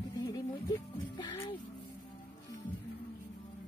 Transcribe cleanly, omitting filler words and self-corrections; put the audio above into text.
Đi về đi mua chiếc con trai.